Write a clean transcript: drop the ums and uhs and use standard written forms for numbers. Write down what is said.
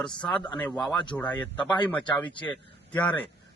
વરસાદ અને વાવાઝોડાએ તબાહી મચાવી છે, ત્યારે.